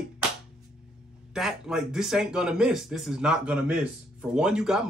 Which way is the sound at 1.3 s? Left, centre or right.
Centre.